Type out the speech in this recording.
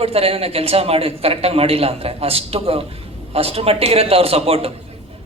ಬಿಡ್ತಾರೆ ಏನನ್ನ ಕೆಲಸ ಮಾಡಿ ಕರೆಕ್ಟಾಗಿ ಮಾಡಿಲ್ಲ ಅಂದರೆ. ಅಷ್ಟು ಅಷ್ಟು ಮಟ್ಟಿಗಿರುತ್ತೆ ಅವ್ರ ಸಪೋರ್ಟು.